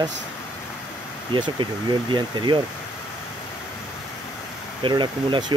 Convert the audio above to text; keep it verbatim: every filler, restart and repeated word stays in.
Y eso que llovió el día anterior. Pero la acumulación